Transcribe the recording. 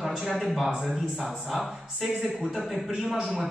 Întoarcerea de bază din salsa se execută pe prima jumătate.